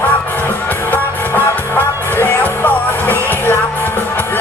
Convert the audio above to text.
พับ พับพับพับแล้วตอนนี้หลับ